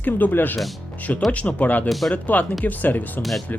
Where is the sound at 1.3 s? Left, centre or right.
Left.